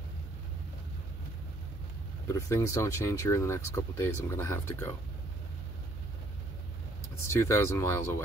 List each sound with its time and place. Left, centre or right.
2.2 s speech: centre
7.2 s speech: centre